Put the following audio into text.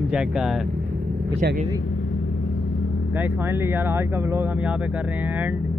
Check कर कुछ है किसी। गाइस फाइनली यार आज का व्लॉग हम यहाँ पे कर रहे हैं एंड।